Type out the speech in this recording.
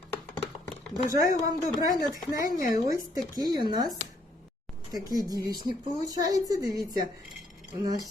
Бажаю вам добра і натхнення. І ось такий у нас такий девичник виходить. Дивіться, у нас.